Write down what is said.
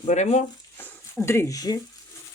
Беремо дріжджі.